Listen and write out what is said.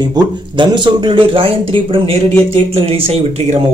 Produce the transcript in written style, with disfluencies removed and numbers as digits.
தனுஷ் அவர்களுடைய ராயன் திரைப்படம் நேரடியாக தியேட்டரில் ரிலீஸ் ஆகி வெற்றிகரமாக.